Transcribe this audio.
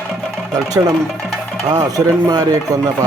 തൽക്ഷണം ആ അസുരന്മാരെ കൊന്ന.